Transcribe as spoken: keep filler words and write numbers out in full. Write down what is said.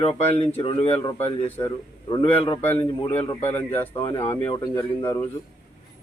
రూపాయల నుంచి రెండు వేల రూపాయలు చేశారు. రెండు వేల రూపాయల నుంచి మూడు వేల రూపాయలు అని చేస్తామని హామీ ఇవ్వటం జరిగింది ఆ రోజు.